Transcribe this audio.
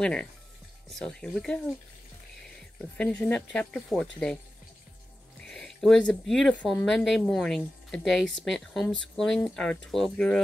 Winter. So here we go. We're finishing up chapter 4 today. It was a beautiful Monday morning, a day spent homeschooling our 12-year-old.